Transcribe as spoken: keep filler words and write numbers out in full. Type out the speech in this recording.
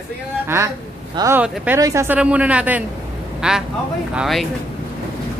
Ha? Oo, pero isasara muna natin. Ha? Okay. Okay.